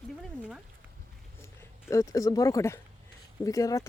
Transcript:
বড় কটা বিকেল রাত।